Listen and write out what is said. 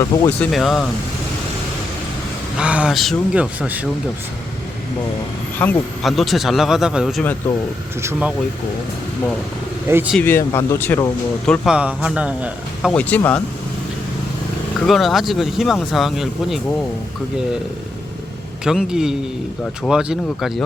보고 있으면 아, 쉬운 게 없어, 쉬운 게 없어. 뭐 한국 반도체 잘 나가다가 요즘에 또 주춤하고 있고, 뭐 HBM 반도체로 뭐 돌파 하나 하고 있지만 그거는 아직은 희망사항일 뿐이고, 그게 경기가 좋아지는 것까지.